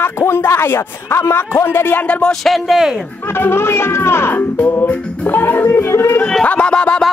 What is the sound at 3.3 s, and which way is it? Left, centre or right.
A man's voice, left.